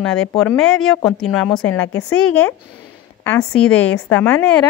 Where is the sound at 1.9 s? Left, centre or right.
Left.